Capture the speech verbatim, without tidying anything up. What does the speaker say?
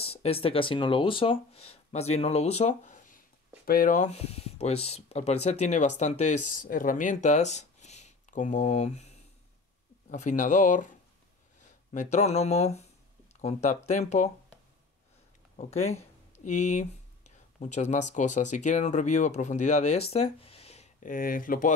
Este casi no lo uso, más bien no lo uso, pero pues al parecer tiene bastantes herramientas como afinador, metrónomo, con tap tempo, ok, y muchas más cosas. Si quieren un review a profundidad de este, eh, lo puedo